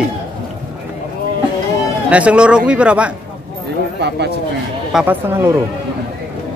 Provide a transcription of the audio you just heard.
Nah, sing loro kuwi piro, Pak? Iku 4,5. 4,5 loro.